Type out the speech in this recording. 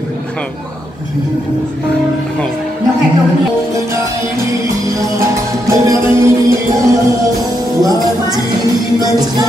من عيني وعدتيني.